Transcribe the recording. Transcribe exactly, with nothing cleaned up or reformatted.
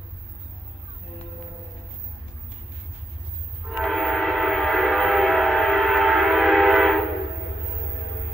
(no speech)